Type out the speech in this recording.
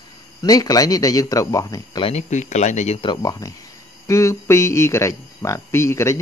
នេះកន្លែងនេះដែលយើងត្រូវបោះនេះកន្លែងនេះគឺកន្លែងដែលយើងត្រូវបោះនេះគឺ 2y បាទ 2y។